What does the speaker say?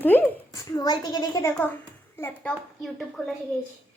তুই? মোবাইল থেকে দেখে দেখো, ল্যাপটপ, ইউটিউব খোলা শিখে গেছি।